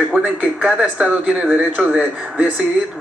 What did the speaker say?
Recuerden que cada estado tiene el derecho de decidir.